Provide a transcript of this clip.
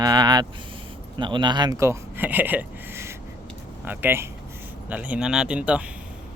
At naunahan ko. Okay, dalhin na natin to.